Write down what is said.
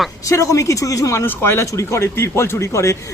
সেরকমই কিছু কিছু মানুষ কয়লা চুরি করে, তিরপল চুরি করে।